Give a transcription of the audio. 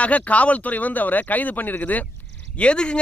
காவல்துறை வந்து அவரை கைது பண்ணியிருக்குது. எதுக்குங்க?